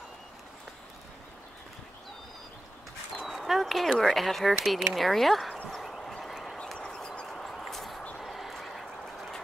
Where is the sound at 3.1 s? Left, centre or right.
Centre.